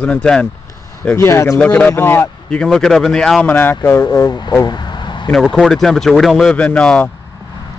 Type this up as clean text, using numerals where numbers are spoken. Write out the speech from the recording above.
2010. Yeah, you can look it up in the almanac or you know, recorded temperature. We don't live in.